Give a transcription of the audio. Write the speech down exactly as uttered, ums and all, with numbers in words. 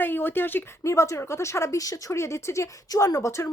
এই ঐতিহাসিক নির্বাচনের কথা সারা বিশ্বে ছড়িয়ে দিচ্ছে যে চুয়ান্ন বছর।